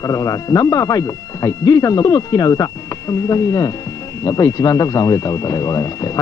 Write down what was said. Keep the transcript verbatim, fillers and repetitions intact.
からでございます。ナンバーファイブ。はい。ジュリさんの最も好きな歌。難しいね。やっぱり一番たくさん売れた歌でございまして。